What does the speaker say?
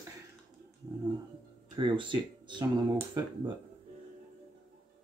Imperial set, some of them will fit, but.